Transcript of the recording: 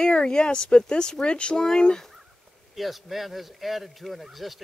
There, yes, but this ridge line. Yes, man has added to an existing.